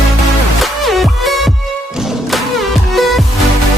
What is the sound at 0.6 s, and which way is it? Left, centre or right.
Music, centre.